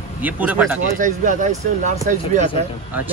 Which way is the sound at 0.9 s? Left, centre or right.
Right.